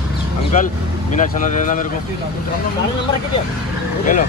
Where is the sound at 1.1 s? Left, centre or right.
Left.